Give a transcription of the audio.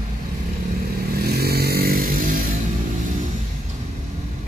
(no speech)